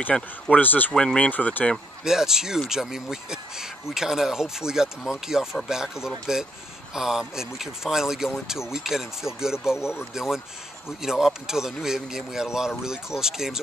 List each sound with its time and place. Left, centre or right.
0.1 s speech: centre
0.5 s speech: left
0.9 s speech: centre
1.3 s speech: left
2.0 s speech: centre